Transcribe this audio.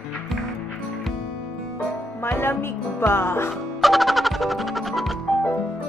Malamig ba?